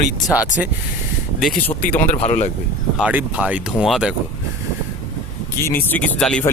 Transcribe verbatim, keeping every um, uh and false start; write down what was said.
ইচ্ছা আছে, দেখে সত্যিই তোমাদের ভালো লাগবে। আরে ভাই, ধোঁয়া দেখো কি, নিশ্চয়ই কিছু জ্বালিয়ে।